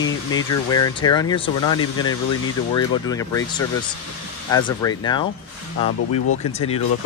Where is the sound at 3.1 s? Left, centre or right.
Centre.